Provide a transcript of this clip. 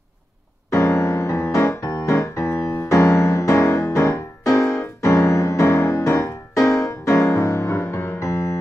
(no speech)